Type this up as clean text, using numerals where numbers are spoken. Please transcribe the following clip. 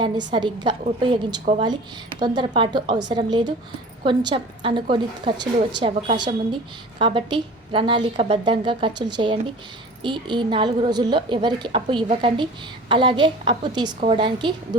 సరిగ్గా ఉపయోగించుకోవాలి. తొందరపాటు అవసరం లేదు. కొంచెం అనుకోని ఖర్చులు వచ్చే అవకాశం ఉంది. కాబట్టి ప్రణాళికబద్ధంగా ఖర్చులు చేయండి. ఈ 4 రోజుల్లో ఎవరికి అప్పు ఇవ్వకండి. అలాగే అప్పు తీసుకోవడానికి.